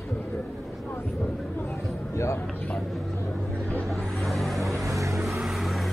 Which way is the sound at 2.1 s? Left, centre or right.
Left.